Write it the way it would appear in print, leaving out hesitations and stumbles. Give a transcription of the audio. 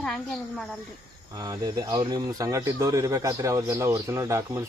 ಹಂಗೇನು ಇದು ಮಾಡಲ್ರಿ. ಅದೇ ಅದೇ, ಅವ್ರು ನಿಮ್ಮ ಸಂಗಟ ಇದ್ದವ್ರು ಇರ್ಬೇಕಾತ್ರಿ, ಅವ್ರದ್ದೆಲ್ಲ ಒರಿಜಿನಲ್ ಡಾಕ್ಯುಮೆಂಟ್ಸ್.